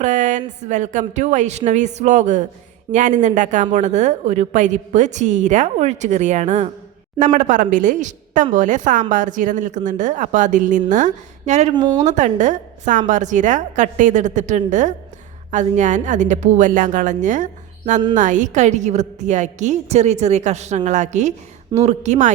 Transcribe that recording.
Friends, welcome to Vaishnavi's vlog. ഞാനിന്ന് ഉണ്ടാക്കാൻ പോണത് ഒരു പരിപ്പ് ചീര ഒഴിച്ചുകറിയാണ്. നമ്മുടെ പറമ്പിൽ ഇഷ്ടം പോലെ സാമ്പാർ ചീര നിൽക്കുന്നുണ്ട്. അപ്പോൾ അതിൽ നിന്ന് ഞാനൊരു 3 തണ്ട് സാമ്പാർ ചീര കട്ട് ചെയ്തെടുത്തിട്ടുണ്ട്. അത് ഞാൻ അതിന്റെ പൂവെല്ലാം കളഞ്ഞ് നന്നായി കഴുകി വൃത്തിയാക്കി ചെറിയ ചെറിയ കഷ്ണങ്ങളാക്കി നുറുക്കി.